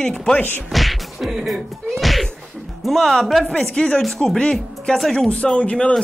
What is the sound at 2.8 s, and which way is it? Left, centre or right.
Speech, centre.